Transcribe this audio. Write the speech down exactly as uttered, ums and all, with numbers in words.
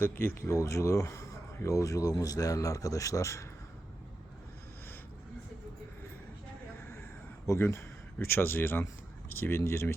İlk yolculuğu, yolculuğumuz değerli arkadaşlar. Bugün üç Haziran iki bin yirmi.